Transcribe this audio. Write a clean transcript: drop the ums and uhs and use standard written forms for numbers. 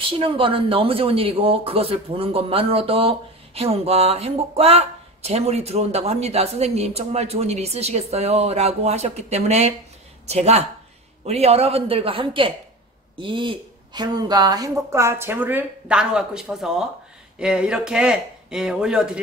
피는 거는 너무 좋은 일이고 그것을 보는 것만으로도 행운과 행복과 재물이 들어온다고 합니다. 선생님 정말 좋은 일이 있으시겠어요? 라고 하셨기 때문에 제가 우리 여러분들과 함께 이 행운과 행복과 재물을 나눠 갖고 싶어서 이렇게 올려드릴.